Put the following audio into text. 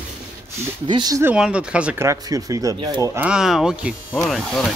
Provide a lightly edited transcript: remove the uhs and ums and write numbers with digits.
This is the one that has a cracked fuel filter before. Yeah. Ah, okay. All right, all right.